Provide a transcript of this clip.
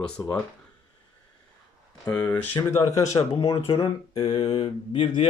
Burası var. Şimdi de arkadaşlar bu monitörün bir diğer